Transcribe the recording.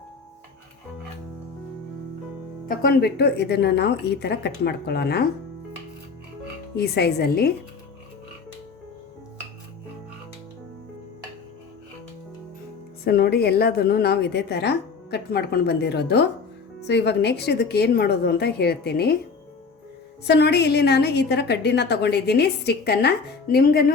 ತಗೊಂಡ್ಬಿಟ್ಟು ಇದನ್ನು ನಾವು ಈ ಥರ ಕಟ್ ಮಾಡ್ಕೊಳ್ಳೋಣ ಈ ಸೈಜಲ್ಲಿ. ಸೊ ನೋಡಿ, ಎಲ್ಲದನ್ನು ನಾವು ಇದೇ ಥರ ಕಟ್ ಮಾಡ್ಕೊಂಡು ಬಂದಿರೋದು. ಸೊ ಇವಾಗ ನೆಕ್ಸ್ಟ್ ಇದಕ್ಕೆ ಏನು ಮಾಡೋದು ಅಂತ ಹೇಳ್ತೀನಿ. ಸೊ ನೋಡಿ, ಇಲ್ಲಿ ನಾನು ಈ ಥರ ಕಡ್ಡಿನ ತಗೊಂಡಿದ್ದೀನಿ, ಸ್ಟಿಕ್ಕನ್ನು. ನಿಮ್ಗೇನು.